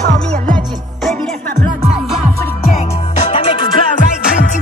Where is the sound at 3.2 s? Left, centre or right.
Centre.